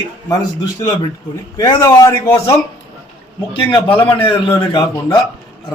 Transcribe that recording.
మనసు దృష్టిలో పెట్టుకుని పేదవారి కోసం ముఖ్యంగా పలమనేరులోనే కాకుండా.